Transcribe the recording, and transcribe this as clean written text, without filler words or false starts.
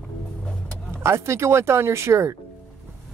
I think it went down your shirt.